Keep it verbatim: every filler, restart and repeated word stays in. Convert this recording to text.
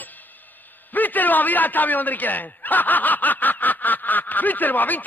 வீச்சருவா வீராசாமி வந்திருக்கேன். வீச்சருவா.